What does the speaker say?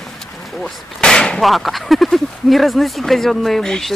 Господи, собака. Не разноси казенное имущество.